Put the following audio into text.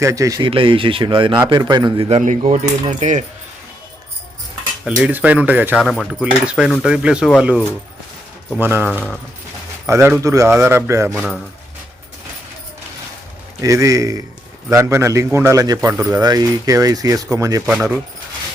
వచ్చేసి ఇట్లా చేసేసిండు. అది నా పేరు పైన ఉంది. దానిలో ఇంకొకటి ఏంటంటే లేడీస్ పైన ఉంటుంది కదా, చాలా మటుకు లేడీస్ పైన ఉంటుంది. ప్లస్ వాళ్ళు మన అది అడుగుతారు ఆధార్ అప్డే మన ఏది దానిపైన లింక్ ఉండాలని చెప్పి అంటారు కదా, ఈ కేవైసీ చేసుకోమని చెప్పి అన్నారు.